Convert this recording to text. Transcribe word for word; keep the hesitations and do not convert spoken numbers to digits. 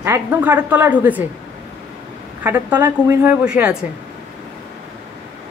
একদম খাটের তলায় ঢুকেছে, খাটের তলায় কুমির হয়ে বসে আছে।